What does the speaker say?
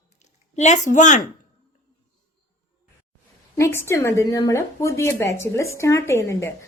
Less 1. Next മന്തിൽ നമ്മൾ പുതിയ ബാച്ചുകൾ start ചെയ്യുന്നുണ്ട്.